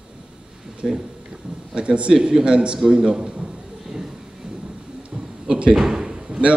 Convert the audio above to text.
Okay, I can see a few hands going up. Okay. Now.